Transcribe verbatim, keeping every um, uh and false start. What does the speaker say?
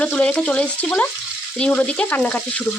তুলে রেখে চলে এসেছি বলে রিহুর ওদিকে কান্নাকাটি শুরু।